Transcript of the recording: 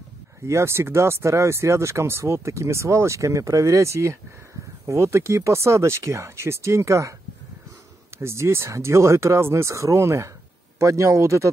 Я всегда стараюсь рядышком с вот такими свалочками проверять и вот такие посадочки. Частенько здесь делают разные схроны. Поднял вот этот